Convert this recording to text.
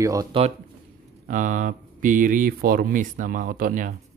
Otot piriformis nama ototnya.